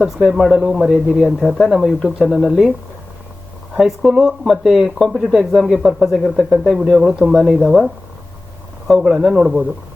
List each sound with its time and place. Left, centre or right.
0.0 s speech: centre
3.8 s speech: centre
7.0 s a man's voice: centre
7.3 s speech: centre
8.9 s a man's voice: centre